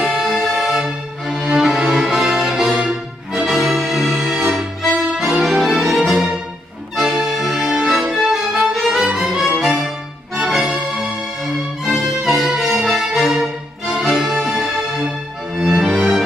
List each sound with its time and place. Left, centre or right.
0.0 s music: centre
0.3 s music: centre
3.4 s music: centre
14.3 s music: centre
15.5 s music: centre